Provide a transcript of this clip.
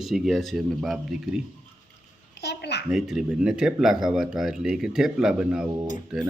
બેસી ગયા છે અમે બાપ દીકરી. થેપલા. નૈત્રીબેનને થેપલા ખાવા હતા એટલે એ કે થેપલા બનાવો, તો એના.